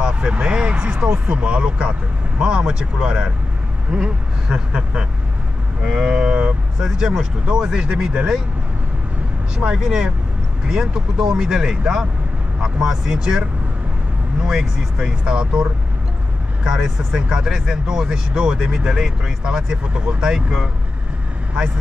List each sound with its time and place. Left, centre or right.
0.0 s speech: right
6.8 s speech: centre
9.8 s speech: centre